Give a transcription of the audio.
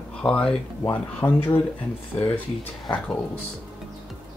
High 130 tackles.